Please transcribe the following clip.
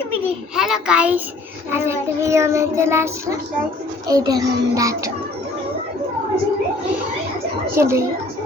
Hello guys, আজ একটা video নিয়ে চলে আসলাম। এই দেখুন দাঁত। চলে।